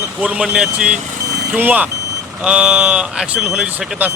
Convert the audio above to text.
कोलमडण्याची किंवा ॲक्सिडेंट होण्याची शक्यता असते.